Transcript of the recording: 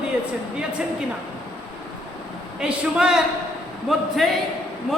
দিয়েছেন, দিয়েছেন কিনা? এই সময়ের মধ্যেই।